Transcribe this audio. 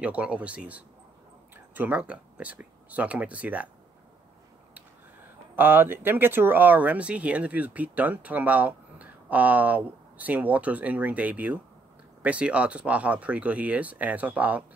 Going overseas to America, basically. So I can't wait to see that. Then we get to Remzi. He interviews Pete Dunne, talking about seeing Walter's in-ring debut. Basically, talks about how pretty good he is, and talks about